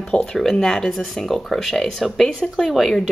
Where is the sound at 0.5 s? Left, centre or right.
Centre.